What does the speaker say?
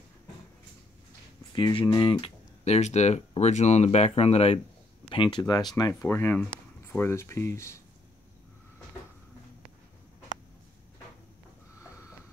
Fusion ink. There's the original in the background that I painted last night for him for this piece.